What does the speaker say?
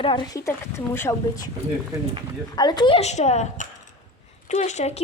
Architekt musiał być. Nie, Heniek jest. Ale tu jeszcze! Tu jeszcze.